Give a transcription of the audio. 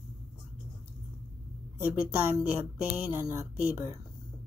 Every time they have pain and a fever.